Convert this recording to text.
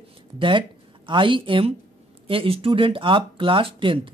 That I am a student of class 10th।